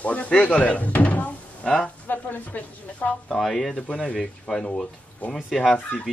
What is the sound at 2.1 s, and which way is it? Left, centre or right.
A woman's voice, left.